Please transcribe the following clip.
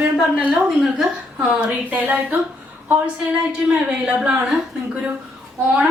ഞാൻ പറഞ്ഞല്ലോ, നിങ്ങൾക്ക് റീറ്റെയിലായിട്ടും ഹോൾസെയിലായിട്ടും അവൈലബിൾ ആണ്. നിങ്ങൾക്കൊരു ഓണം.